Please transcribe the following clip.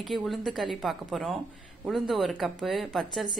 இன்றைக்கி உளுந்து களி பார்க்க போகிறோம். உளுந்து ஒரு கப்பு, பச்சரிசி.